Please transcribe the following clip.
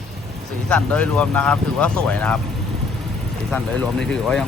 สีสันโดยรวมนะครับ ถือว่าสวยนะครับ สีสันโดยรวมนี่ถือว่ายัง